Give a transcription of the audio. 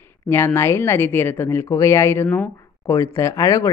ഞാൻ നൈൽ നദീതീരത്ത് നിൽക്കുകയായിരുന്നു. കൊഴുത്ത് അഴകുള്ള.